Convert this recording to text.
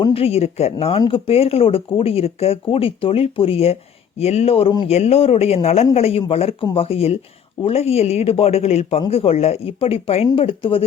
ஒன்றியிருக்க, நான்கு பேர்களோடு கூடியிருக்க, கூடி தொழில் புரிய, எல்லோரும் எல்லோருடைய நலன்களையும் வளர்க்கும் வகையில் உலகியல் ஈடுபாடுகளில் பங்கு கொள்ள இப்படி பயன்படுத்துவது.